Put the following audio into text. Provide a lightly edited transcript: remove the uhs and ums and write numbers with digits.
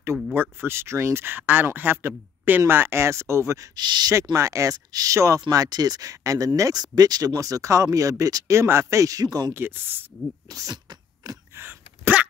To work for streams. I don't have to bend my ass over, shake my ass, show off my tits. And the next bitch that wants to call me a bitch in my face, you gonna get.